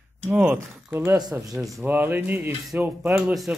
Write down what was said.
Ну от, колеса вже звалені і все вперлося.